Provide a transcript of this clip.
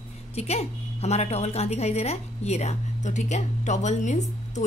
ठीक है, हमारा टॉवल कहाँ दिखाई दे रहा है? ये रहा। तो ठीक है, टॉवल मीन्स।